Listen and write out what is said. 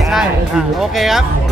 ใช่โอเคครับ